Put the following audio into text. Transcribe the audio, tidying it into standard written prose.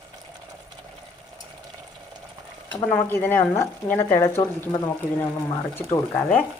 അപ്പോൾ നമുക്കിതിനെ ഒന്ന് ഇങ്ങനെ തിളച്ചുകൊണ്ടിരിക്കുമ്പോൾ നമുക്കിതിനെ ഒന്ന് മറിച്ചിട്ട് കൊടുക്കാവേ.